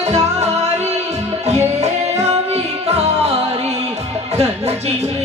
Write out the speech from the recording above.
धारी ये अविकारी धन जिन।